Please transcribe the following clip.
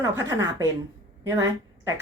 เราพัฒนาเป็นใช่ไหมแต่